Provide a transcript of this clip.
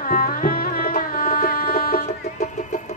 (no speech)